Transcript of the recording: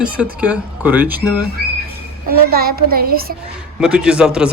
Таке коричневе. Ну да, я подивлюся. Ми тоді завтра.